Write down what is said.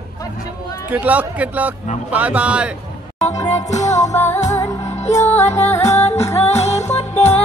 Good luck, good luck. Bye bye. กระเจียวบานยอดอาหารไข่มดแดง。